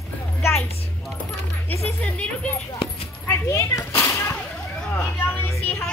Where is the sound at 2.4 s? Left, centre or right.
Centre.